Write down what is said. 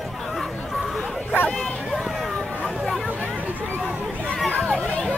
Crouch.